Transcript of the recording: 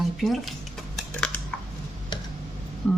Najpierw.